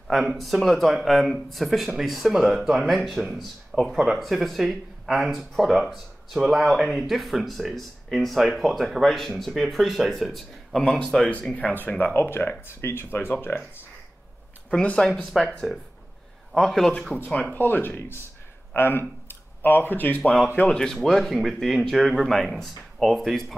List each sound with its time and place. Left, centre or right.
0.1 s speech: centre
11.5 s speech: left
14.7 s speech: centre
15.7 s speech: centre
16.5 s speech: centre
17.3 s speech: left
20.5 s speech: centre
20.8 s speech: centre